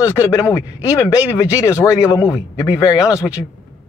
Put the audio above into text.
Could have been a movie. Even Baby Vegeta is worthy of a movie, to be very honest with you.